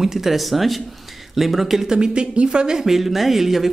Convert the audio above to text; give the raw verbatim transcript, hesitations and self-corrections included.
Muito interessante. Lembrando que ele também tem infravermelho, né? Ele já vem